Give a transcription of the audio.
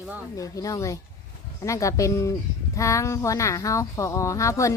บ่เดี๋ยวพี่น้องเอ้ย อันนั้นก็เป็นทางหัวหน้าเฮาผอเฮาเพิ่น